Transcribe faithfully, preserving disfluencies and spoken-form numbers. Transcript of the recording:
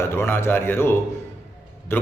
ದ್ರೋಣಾಚಾರ್ಯರು.